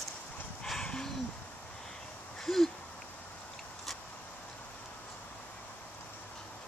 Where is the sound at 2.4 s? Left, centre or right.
Centre.